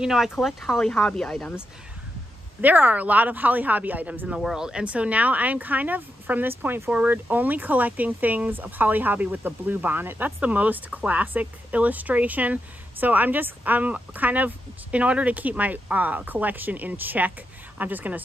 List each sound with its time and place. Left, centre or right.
0.0 s speech: centre
2.6 s speech: centre